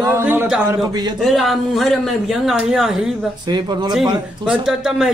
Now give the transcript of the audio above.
No le pare, papi, ya Las mujeres me veían ahí arriba. Sí, pero no le pare. Pero me